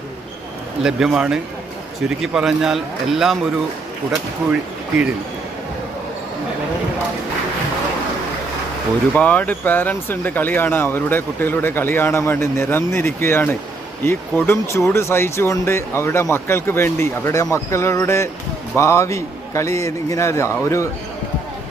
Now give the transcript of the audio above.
ലഭ്യമാണ്. ചുരുക്കി പറഞ്ഞാൽ എല്ലാം ഒരു കുടക്കീഴിൽ. ഒരുപാട് പേരൻസ് ഉണ്ട് കളി കാണാൻ, അവരുടെ കുട്ടികളുടെ കളി കാണാൻ വേണ്ടി നിരന്നിരിക്കുകയാണ്. ഈ കൊടും ചൂട് സഹിച്ചുകൊണ്ട് അവരുടെ മക്കൾക്ക് വേണ്ടി, അവരുടെ മക്കളുടെ ഭാവി കളി ഇങ്ങനെ ഒരു.